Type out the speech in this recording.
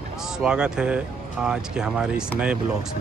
स्वागत है आज के हमारे इस नए ब्लॉग्स में।